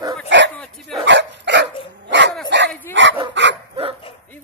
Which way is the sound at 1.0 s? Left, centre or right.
Right.